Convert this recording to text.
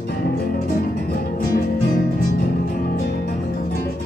(no speech)